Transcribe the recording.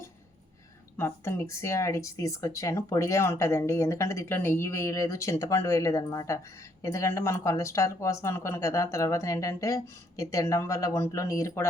మొత్తం మిక్సీ ఆడిచ్చి తీసుకొచ్చాను. పొడిగా ఉంటుందండి, ఎందుకంటే దీంట్లో నెయ్యి వేయలేదు, చింతపండు వేయలేదు అనమాట. ఎందుకంటే మనం కొలెస్ట్రాల్ కోసం అనుకోను కదా. తర్వాత ఏంటంటే ఇది తినడం వల్ల ఒంట్లో నీరు కూడా.